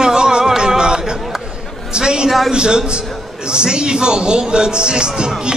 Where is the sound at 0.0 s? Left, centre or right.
Right.